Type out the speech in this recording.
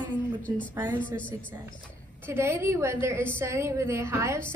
Which inspires their success. Today the weather is sunny with a high of